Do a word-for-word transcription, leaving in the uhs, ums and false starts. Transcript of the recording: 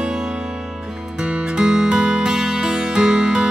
(no speech)